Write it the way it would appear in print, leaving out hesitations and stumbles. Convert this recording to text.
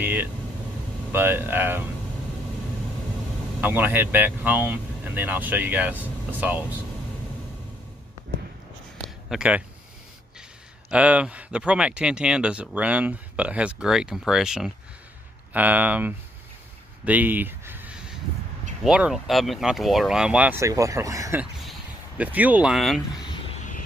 It, but I'm gonna head back home and then I'll show you guys the saws. Okay. The ProMac 1010 doesn't run, but it has great compression. The water, I mean, not the water line, why I say water line? The fuel line.